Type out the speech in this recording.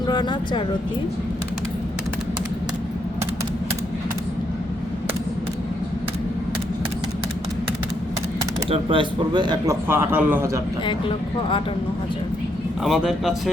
15 আনা 4 রতি। এটার প্রাইস পড়বে 1,58,000 টাকা। 1,58,000। আমাদের কাছে।